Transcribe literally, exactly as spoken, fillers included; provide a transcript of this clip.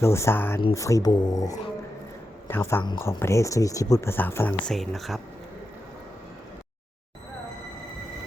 โลซานฟรีบูร์ ทางฝั่งของประเทศสวิสที่พูดภาษาฝรั่งเศสนะครับ